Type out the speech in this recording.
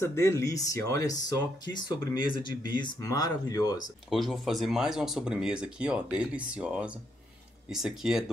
Delícia, olha só que sobremesa de bis maravilhosa. Hoje eu vou fazer mais uma sobremesa aqui, ó, deliciosa. Isso aqui é